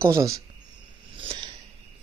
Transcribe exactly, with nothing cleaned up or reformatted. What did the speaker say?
Cosas.